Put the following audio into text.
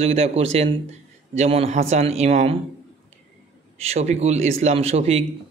সহযোগিতা করছেন, যেমন হাসান ইমাম, শফিকুল ইসলাম শফিক।